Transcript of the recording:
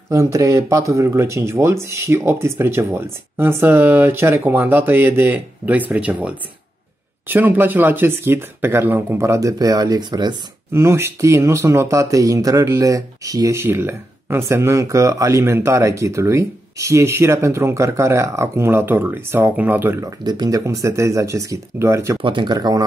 Între 4,5 volți și 18 volți. Însă cea recomandată e de 12 volți. Ce nu-mi place la acest kit pe care l-am cumpărat de pe AliExpress, nu știi, nu sunt notate intrările și ieșirile, însemnând că alimentarea kitului și ieșirea pentru încărcarea acumulatorului sau acumulatorilor, depinde cum setezi acest kit, deoarece poate încărca un